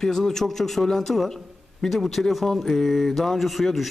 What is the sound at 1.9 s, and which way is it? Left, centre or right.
Speech, centre.